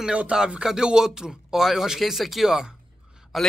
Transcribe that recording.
Né, Otávio? Cadê o outro? Ó, eu acho que é esse aqui, ó. Olha.